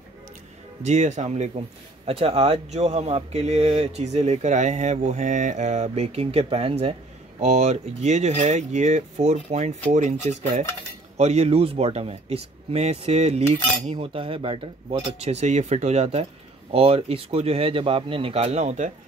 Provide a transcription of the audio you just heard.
जी अस्सलाम वालेकुम। अच्छा, आज जो हम आपके लिए चीज़ें लेकर आए हैं वो हैं बेकिंग के पैन्स हैं और ये जो है ये 4.4 इंचेस का है और ये लूज़ बॉटम है, इसमें से लीक नहीं होता है बैटर, बहुत अच्छे से ये फिट हो जाता है। और इसको जो है जब आपने निकालना होता है।